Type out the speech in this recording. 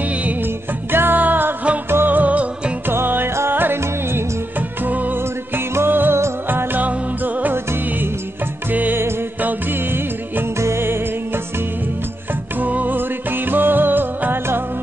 Jak hongpo ingkoi arni pur kimo along doji ke tokjir ingdeng isi pur kimo along.